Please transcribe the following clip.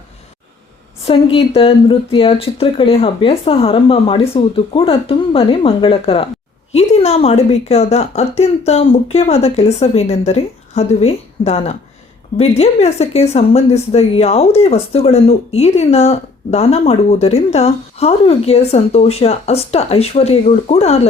ಸಂಗೀತ, ನೃತ್ಯ, ಚಿತ್ರಕಲೆ ಅಭ್ಯಾಸ ಆರಂಭ ಮಾಡಿಸುವುದು ಕೂಡ ತುಂಬಾನೇ ಮಂಗಳಕರ. ಈ ದಿನ ಮಾಡಬೇಕಾದ ಅತ್ಯಂತ ಮುಖ್ಯವಾದ ಕೆಲಸವೇನೆಂದರೆ ಅದುವೇ ದಾನ. ವಿದ್ಯಾಭ್ಯಾಸಕ್ಕೆ ಸಂಬಂಧಿಸಿದ ಯಾವುದೇ ವಸ್ತುಗಳನ್ನು ಈ ದಿನ ದಾನ ಮಾಡುವುದರಿಂದ ಆರೋಗ್ಯ, ಸಂತೋಷ, ಅಷ್ಟ ಐಶ್ವರ್ಯಗಳು ಕೂಡ.